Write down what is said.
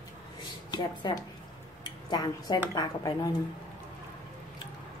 แซ่บแซ่บ จาง ใส่น้ำปลาเข้าไปหน่อยหนึ่ง